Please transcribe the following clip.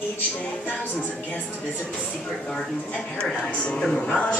Each day, thousands of guests visit the secret garden at Paradise, the Mirage.